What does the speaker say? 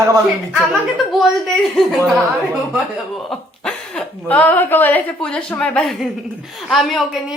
টাকা বানাতে দিচ্ছে। আমাকে তো বলতে বলো, বলো, আমি বলো। বলবো। ও আমাকে বলেছে পুজোর সময় আমি ওকে নিয়ে।